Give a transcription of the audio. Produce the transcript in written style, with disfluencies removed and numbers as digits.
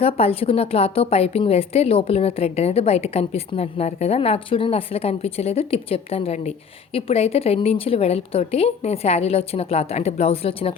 పలుచుకున్న క్లాత్తో పైపింగ్ వేస్తే లోపల ఉన్న థ్రెడ్ అనేది బయటకు కనిపిస్తుంది అంటున్నారు కదా, నాకు చూడండి అసలు కనిపించలేదు. టిప్ చెప్తాను రండి. ఇప్పుడైతే 2 ఇంచుల వెడల్పుతోటి నేను శారీలో వచ్చిన క్లాత్ అంటే బ్లౌజ్లో వచ్చిన